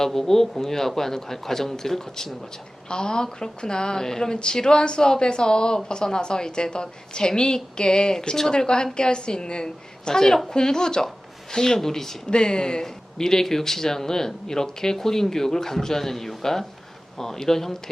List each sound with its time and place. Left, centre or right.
0.0 s speech: centre
2.9 s a woman's voice: left
12.3 s speech: left